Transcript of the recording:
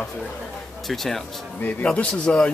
Two champs. Maybe. Now this is